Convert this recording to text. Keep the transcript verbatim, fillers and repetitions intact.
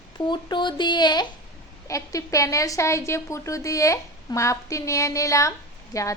পুটু দিয়ে একটি প্যানের সাহায্যে পুটু দিয়ে মাপটি নিয়ে নিলাম। যা।